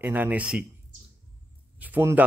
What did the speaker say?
En Annecy. Fundado.